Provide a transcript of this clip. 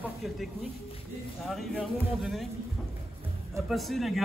N'importe quelle technique, à arriver à un moment donné à passer la garde.